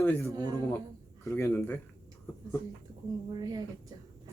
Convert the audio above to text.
되는지도 모르고 막 그러겠는데. 다시 또 공부를 해야겠죠.